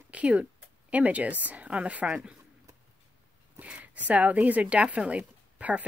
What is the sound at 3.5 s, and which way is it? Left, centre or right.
A woman's voice, right.